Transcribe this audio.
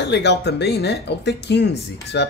É legal também, né? É o T15, que você vai